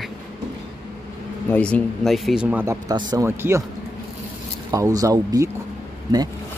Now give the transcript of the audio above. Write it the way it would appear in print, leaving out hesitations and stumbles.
Nós fez uma adaptação aqui, ó, pra usar o bico, né?